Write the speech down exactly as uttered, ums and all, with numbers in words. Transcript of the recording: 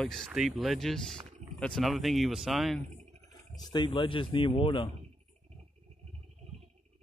Like steep ledges. That's another thing you were saying. Steep ledges near water.